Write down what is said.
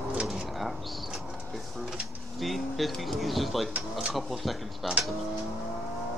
Loading apps, Picrew. See, his PC is just like a couple seconds faster than mine.